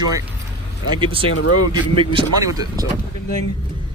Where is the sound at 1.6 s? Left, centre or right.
Centre.